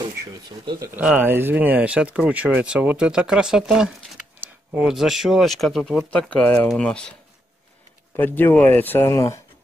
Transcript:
Откручивается вот эта красота. А, извиняюсь, откручивается вот эта красота. Вот защелочка тут вот такая у нас. Поддевается она.